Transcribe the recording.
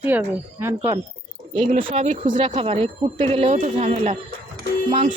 কী হবে এখন কন? এগুলো সবই খুচরা খাবার, এই কুটতে গেলেও তো ঝামেলা। মাংস।